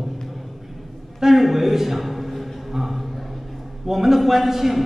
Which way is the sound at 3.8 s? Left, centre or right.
Centre.